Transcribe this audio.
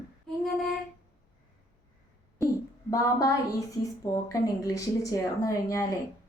എങ്ങനെ? ബാബ easy spoken ഇംഗ്ലീഷിൽ ചേർന്ന് കഴിഞ്ഞാലേ.